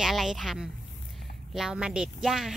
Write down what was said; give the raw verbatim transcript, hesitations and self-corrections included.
อะไรทำ เรามาเด็ดหญ้า